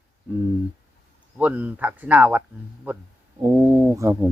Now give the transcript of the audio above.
อืม วนทักษิณาวัดวน โอ้ครับผม